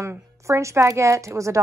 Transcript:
French baguette. It was $1.